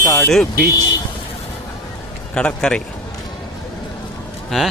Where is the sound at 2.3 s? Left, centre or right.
Centre.